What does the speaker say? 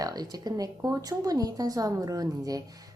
일찍 끝냈고 충분히 탄수화물은 이제